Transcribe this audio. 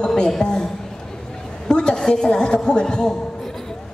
มาเปรียบได้ รู้จักเสียสละให้กับผู้เป็นพ่อ